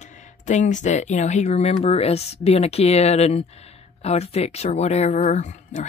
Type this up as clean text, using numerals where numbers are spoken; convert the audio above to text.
Things that, you know, he remember as being a kid and I would fix or whatever, or